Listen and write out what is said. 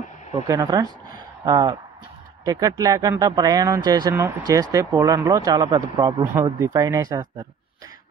ఓకేనా friends? Ticket లేకుండా ప్రయాణం చేస్తే పోలాండ్లో చాలా పెద్ద ప్రాబ్లం అవుద్ది, ఫైన్ వేసేస్తారు.